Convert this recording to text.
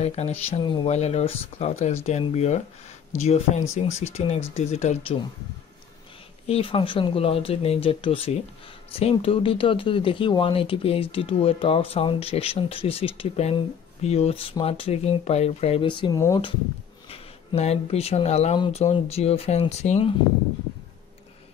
Connection, mobile alerts, cloud HD NVR, geo fencing, 16x digital zoom. এই ফাংশনগুলো হচ্ছে Ninja 2C। Same 2ডিতেও যদি দেখি, 180p HD, two way talk, sound detection, 360 pan view, smart tracking, privacy mode, night vision, alarm zone, geo fencing.